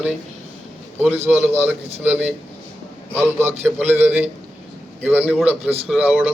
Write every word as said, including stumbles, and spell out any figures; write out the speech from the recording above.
Police వాళ్ళు వాళ్ళకి ఇచ్చినని, వాళ్ళు మాకు చెప్పలేదని, ఇవన్నీ కూడా ప్రెస్ రావడం.